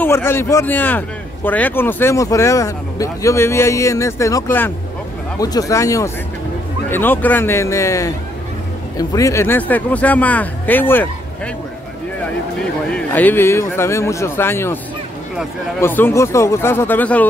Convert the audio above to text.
Hayward, California. Por allá conocemos, por allá. Yo viví ahí en Oakland, muchos años. En Oakland, en ¿cómo se llama? Hayward. Hayward, ahí mi hijo, ahí. Ahí vivimos también muchos años. Un placer. Pues un gusto, gustazo también saludar.